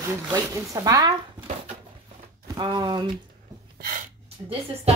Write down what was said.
Just waiting to buy. This is stuff.